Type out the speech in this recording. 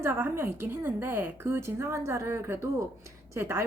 환자가 한 명 있긴 했는데 그 진상 환자를 그래도 제 날.